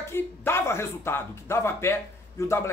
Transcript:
Que dava resultado, que dava pé, e o